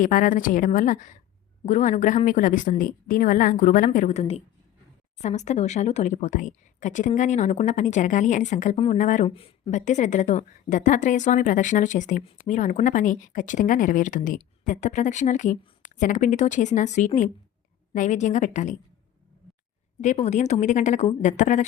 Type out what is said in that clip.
దీపారాధన చేయడం వల్ల గురువు అనుగ్రహం మీకు లభిస్తుంది. దీనివల్ల గురుబలం పెరుగుతుంది. సమస్త దోషాలు తొలగిపోతాయి. ఖచ్చితంగా నేను అనుకున్న పని జరగాలి అని సంకల్పం ఉన్నవారు భక్తి శ్రద్ధలతో దత్తాత్రేయ స్వామి ప్రదక్షిణలు చేస్తే మీరు అనుకున్న పని ఖచ్చితంగా నెరవేరుతుంది. దత్త ప్రదక్షిణలకి శనగపిండితో చేసిన స్వీట్ని నైవేద్యంగా పెట్టాలి. రేపు ఉదయం 9 గంటలకు దత్త ప్రదక్షిణ.